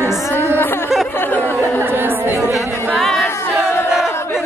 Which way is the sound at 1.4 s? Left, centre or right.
Right.